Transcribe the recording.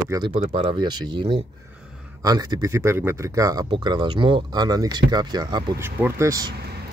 Οποιαδήποτε παραβίαση γίνει, αν χτυπηθεί περιμετρικά από κραδασμό, αν ανοίξει κάποια από τις πόρτες.